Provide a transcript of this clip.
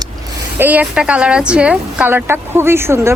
এই একটা কালার আছে, কালারটা খুবই সুন্দর।